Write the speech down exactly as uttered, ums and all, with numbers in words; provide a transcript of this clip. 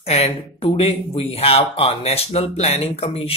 And today we have a National Planning Commission.